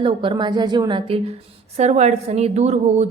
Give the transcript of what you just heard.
लवकर माझ्या जीवनातील सर्व अडचणी दूर होऊ.